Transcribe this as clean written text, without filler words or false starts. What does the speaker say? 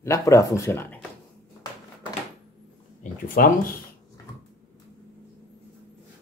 Las pruebas funcionales. Enchufamos.